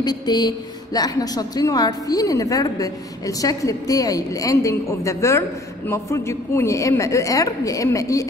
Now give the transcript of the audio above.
بال T؟ لا، إحنا شاطرين وعارفين ان verbe الشكل بتاعي ال ending of the verb المفروض يكون يا اما ER يا اما.